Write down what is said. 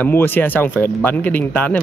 Mua xe xong phải bắn cái đinh tán này.